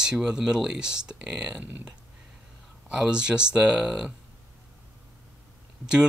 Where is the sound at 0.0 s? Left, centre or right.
Centre.